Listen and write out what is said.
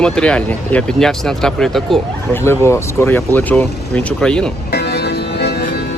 Матеріальні. Я піднявся на трап літаку. Можливо, скоро я полечу в іншу країну.